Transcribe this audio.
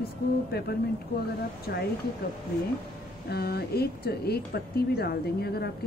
इसको पेपरमिंट को अगर आप चाय के कप में एक पत्ती भी डाल देंगे, अगर आपके।